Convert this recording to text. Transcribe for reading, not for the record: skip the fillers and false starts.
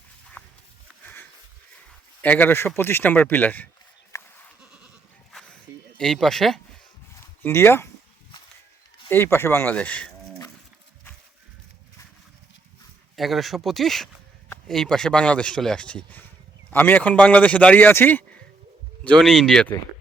1125 নম্বর pillar. এই পাশে India, এই পাশে বাংলাদেশ। 1125, এই পাশে বাংলাদেশ চলে আসছি। আমি এখন বাংলাদেশে দাঁড়িয়ে আছি, জনি ইন্ডিয়াতে।